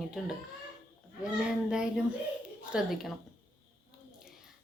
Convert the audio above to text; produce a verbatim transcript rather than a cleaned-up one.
പിന്നെ എന്തായാലും ശ്രദ്ധിക്കണം.